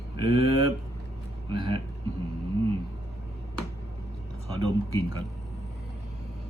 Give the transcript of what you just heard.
เออ นะฮะ ขอดมกลิ่นก่อน